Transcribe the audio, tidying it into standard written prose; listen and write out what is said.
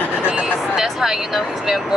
That's how you know he's been bored.